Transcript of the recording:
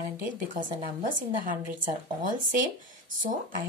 Because the numbers in the hundreds are all same, so I